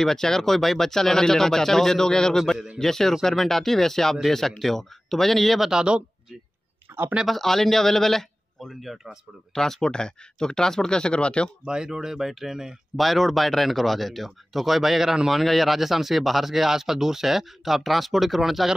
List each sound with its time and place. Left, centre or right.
0.0 s speech: centre
5.6 s speech: centre
6.9 s a sound: right
7.2 s speech: centre; by 11.5 s left
11.6 s speech: centre
12.9 s speech: centre